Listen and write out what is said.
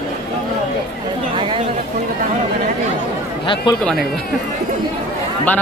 हाँ, खोल के बांधे के बा।